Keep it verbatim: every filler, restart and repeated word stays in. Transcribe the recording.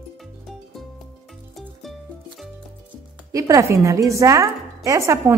E para finalizar, essa pontinha.